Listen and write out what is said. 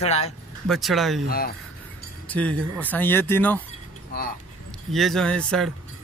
बछड़ा है। बछड़ा ही। हाँ। ठीक है। और साईं ये तीनों? हाँ। ये जो है इस साइड।